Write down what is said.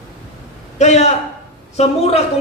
Kaya sa mura kong